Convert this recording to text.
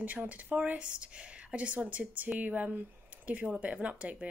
Enchanted Forest. I just wanted to give you all a bit of an update.